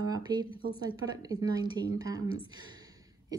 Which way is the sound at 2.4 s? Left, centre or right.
Centre.